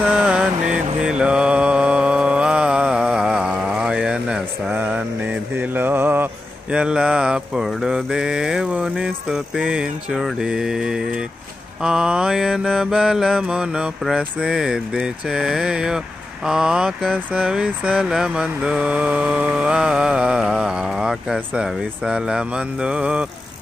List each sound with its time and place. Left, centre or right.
0.1 s mantra: centre
4.6 s mantra: right
5.7 s mantra: right
6.7 s mantra: centre
9.6 s a sound: centre
10.4 s mantra: centre